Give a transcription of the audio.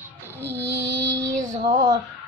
إظهار.